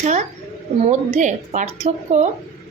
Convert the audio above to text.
মধ্যে পার্থক্য।